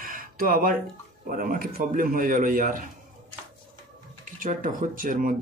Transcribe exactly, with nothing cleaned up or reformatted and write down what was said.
তো আবার আবার আমাকে প্রবলেম হয়ে গেল ইয়ার, কিছু একটা হচ্ছে এর মধ্যে।